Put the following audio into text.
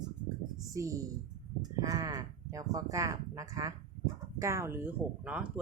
4 5 แล้วก็ 9 นะคะ 9 หรือ 6 เนาะตัว